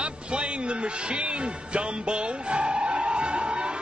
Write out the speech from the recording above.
I'm playing the machine, Dumbo.